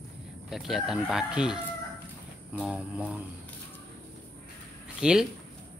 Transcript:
Kegiatan pagi momong. Akil.